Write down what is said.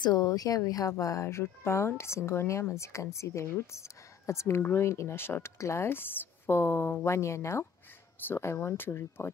So here we have a root bound syngonium. As you can see the roots that's been growing in a short glass for 1 year now. So I want to repot.